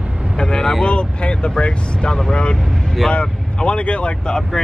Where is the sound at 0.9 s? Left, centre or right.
Left.